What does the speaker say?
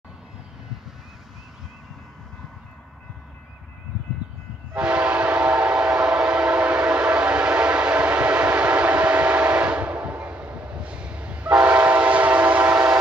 (no speech)